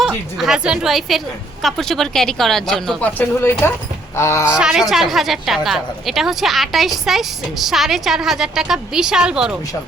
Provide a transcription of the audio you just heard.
Husband ওয়াইফের কাপড় চোপড় ক্যারি করার জন্য। মাত্র পাচ্ছেন হলো এটা 4,500 টাকা। এটা হচ্ছে 28 সাইজ, 4,500 টাকা, বিশাল বড়। বিশাল।